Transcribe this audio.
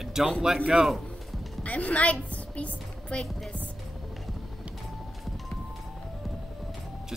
Don't let go. I might break this.